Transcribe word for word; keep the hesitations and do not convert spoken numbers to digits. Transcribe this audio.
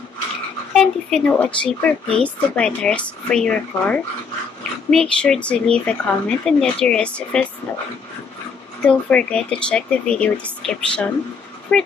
And if you know a cheaper place to buy tires for your car, make sure to leave a comment and let the rest of us know. Don't forget to check the video description for